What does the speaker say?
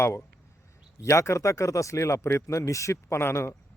याकरता करत असलेला प्रयत्न निश्चितपणानं.